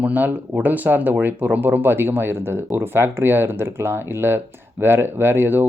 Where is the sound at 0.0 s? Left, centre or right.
Centre.